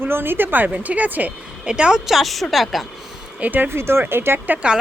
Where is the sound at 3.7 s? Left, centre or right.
Right.